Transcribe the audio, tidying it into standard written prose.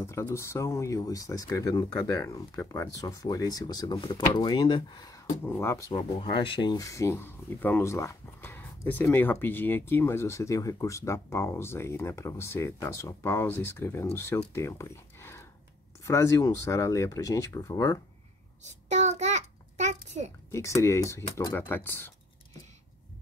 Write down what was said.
A tradução e eu vou estar escrevendo no caderno. Prepare sua folha aí se você não preparou ainda. Um lápis, uma borracha, enfim. E vamos lá. Vai ser meio rapidinho aqui, mas você tem o recurso da pausa aí, né? Para você dar sua pausa e escrevendo no seu tempo aí. Frase 1, Sara, leia pra gente, por favor. 人が立つ。 O que que seria isso, 人が立つ?